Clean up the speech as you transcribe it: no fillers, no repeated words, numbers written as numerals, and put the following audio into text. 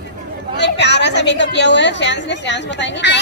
प्यारा सा मेकअप किया हुआ है श्रेयांश ने। श्रेयांश बताएंगे।